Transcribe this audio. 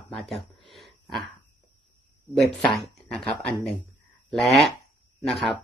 มาจาก เว็บไซต์นะครับอันหนึ่ง และนะครับ